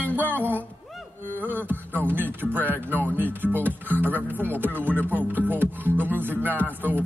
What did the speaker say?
Wrong. No need to brag, no need to boast. I rap you from a pillow with a poke to pole. The music nice, no.